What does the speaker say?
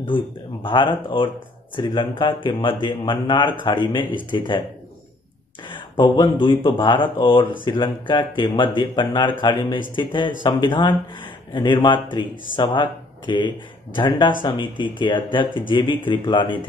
द्वीप भारत और श्रीलंका के मध्य मन्नार खाड़ी में स्थित है। पम्बन द्वीप भारत और श्रीलंका के मध्य मन्नार खाड़ी में स्थित है। संविधान निर्मात्री सभा के झंडा समिति के अध्यक्ष जेबी कृपलानी थे।